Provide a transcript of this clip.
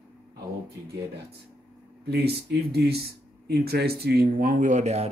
I hope you get that. Please, if this interests you in one way or the other,